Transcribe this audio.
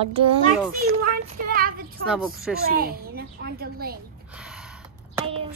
Lexi wants to have a Znowu przyszli. On the lake.